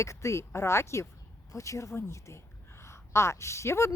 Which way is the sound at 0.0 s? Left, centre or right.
Left.